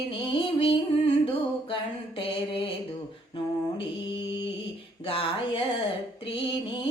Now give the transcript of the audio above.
ನೀವಿಂದು ಕಣ್ತೆರೆದು ನೋಡಿ, ಗಾಯತ್ರಿ.